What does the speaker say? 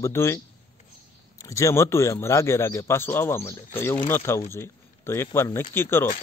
બધું જેમ હતું એમ રાગે રાગે પાછું આવવા માંડે. તો એવું ન થવું જોઈએ. તો એકવાર નક્કી કરો.